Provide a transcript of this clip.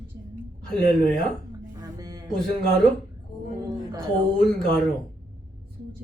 할렐루야. 아멘. 무슨 가루? 고운 가루. 고운 가루.